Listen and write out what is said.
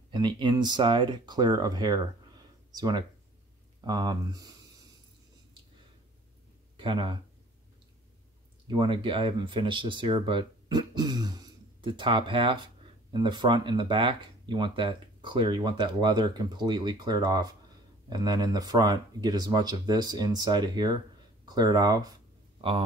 And the inside clear of hair. So you want to I haven't finished this here, but the top half and the front and the back, you want that clear. You want that leather completely cleared off. And then in the front, get as much of this inside of here cleared off.